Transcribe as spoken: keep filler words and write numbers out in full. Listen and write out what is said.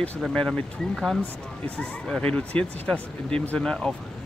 Oder mehr damit tun kannst, ist es, äh, reduziert sich das in dem Sinne auf